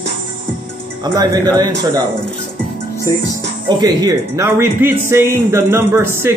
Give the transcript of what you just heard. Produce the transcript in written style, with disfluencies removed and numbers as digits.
I'm not even gonna answer that one. 6. Okay, here. Now repeat saying the number 6.